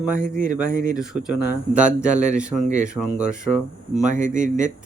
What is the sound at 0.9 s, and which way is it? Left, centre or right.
Speech, centre.